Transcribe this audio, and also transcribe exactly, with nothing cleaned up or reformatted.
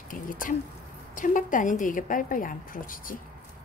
이게 참, 찬밥도 아닌데 이게 빨리빨리 안 풀어지지?